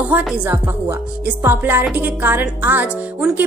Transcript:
बहुत इजाफा हुआ। इस पॉपुलैरिटी के कारण आज उनके